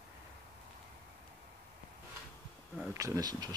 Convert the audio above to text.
I'll turn this into a